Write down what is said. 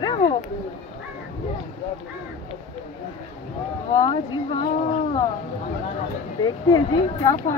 है वो। वाह जी वाह, देखते हैं जी क्या।